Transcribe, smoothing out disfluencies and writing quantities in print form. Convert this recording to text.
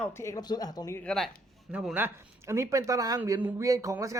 ที่เอกรับซื้ออ่ะตรงนี้ก็ได้นะครับผมนะ อันนี้เป็นตารางเหรียญหมุนเวียนของรัชกาล